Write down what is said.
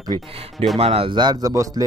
Ndio maana Zari the Boss.